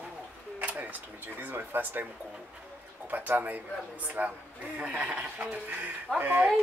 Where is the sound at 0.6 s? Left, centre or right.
Right.